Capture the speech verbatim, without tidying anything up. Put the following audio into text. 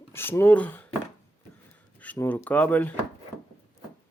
Шнур. Шнур, кабель.